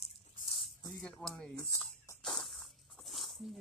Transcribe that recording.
You get one of these.